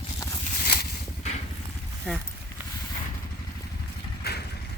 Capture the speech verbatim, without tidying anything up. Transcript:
ฮะ